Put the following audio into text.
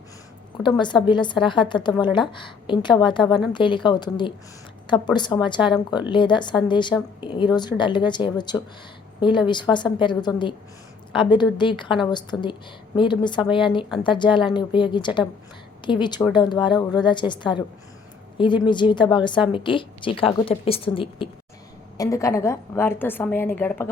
కుటుంబ సభ్యుల సలహాతత్వం వలన ఇంట్లో వాతావరణం తేలిక అవుతుంది. తప్పుడు సమాచారం లేదా సందేశం ఈ రోజును డల్లుగా చేయవచ్చు. మీలో విశ్వాసం పెరుగుతుంది. అభివృద్ధి కానవస్తుంది. మీరు మీ సమయాన్ని అంతర్జాలాన్ని ఉపయోగించటం, టీవీ చూడడం ద్వారా వృధా చేస్తారు. ఇది మీ జీవిత భాగస్వామికి చికాకు తెప్పిస్తుంది. ఎందుకనగా వారితో సమయాన్ని గడపక.